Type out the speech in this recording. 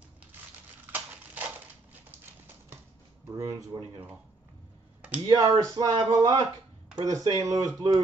Bruins winning it all. Jaroslav Halak for the St. Louis Blues.